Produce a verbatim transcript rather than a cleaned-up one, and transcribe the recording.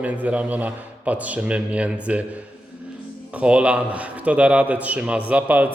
Między ramiona, patrzymy między kolana. Kto da radę, trzyma za palce.